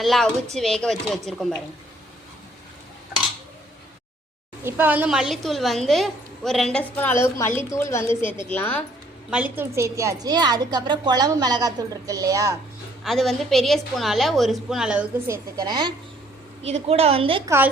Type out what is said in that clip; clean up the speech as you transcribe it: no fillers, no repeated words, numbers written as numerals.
நல்லா அவிச்சு வேக வச்சு வச்சுருக்கோம் பாருங்க. இப்போ வந்து மல்லித்தூள் வந்து ஒரு 2 ஸ்பூன் அளவுக்கு மல்லித்தூள் வந்து சேர்த்துக்கலாம். மல்லித்தூள் சேர்த்தியாச்சு. அதுக்கப்புறம் குழம்பு மிளகாத்தூள் இருக்கு இல்லையா, அது வந்து பெரிய ஸ்பூனால் ஒரு ஸ்பூன் அளவுக்கு சேர்த்துக்கிறேன். இது கூட வந்து 1/4